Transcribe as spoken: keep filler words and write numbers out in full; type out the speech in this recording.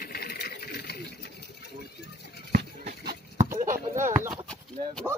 Eleven.